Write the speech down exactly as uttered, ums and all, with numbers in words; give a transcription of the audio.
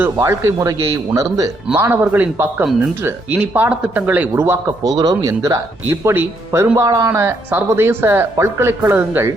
வாழ்க்கை முறையை உணர்ந்து மாணவர்களின் பக்கம் நின்று இனி பாடத்திட்டங்களை உருவாக்கப் போகிறோம் என்கிறார். இப்படி பெரும்பாலான சர்வதேச பல்கலைக்கழகங்கள்.